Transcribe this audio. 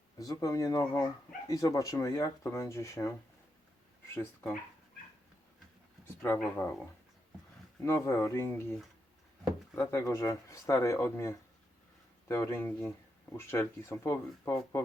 Zupełnie nową i zobaczymy, jak to będzie się wszystko sprawowało. Nowe o-ringi, dlatego że w starej odmie te o-ringi, uszczelki są.